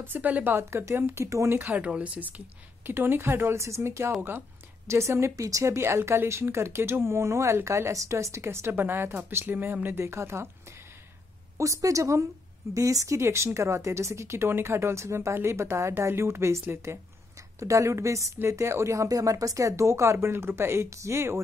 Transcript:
सबसे पहले बात करते हैं हम कीटोनिक हाइड्रोलिसिस की। कीटोनिक हाइड्रोलिसिस में क्या होगा, जैसे हमने पीछे अभी एल्काइलेशन करके जो मोनो एल्काइल एसिटोएसिटिक एस्टर बनाया था, पिछले में हमने देखा था, उस पे जब हम बेस की रिएक्शन करवाते हैं, जैसे कि कीटोनिक हाइड्रोलिसिस में पहले ही बताया डाइल्यूट बेस लेते हैं, तो डाइल्यूट बेस लेते हैं और यहाँ पे हमारे पास क्या है, दो कार्बोनिल ग्रुप है, एक ये और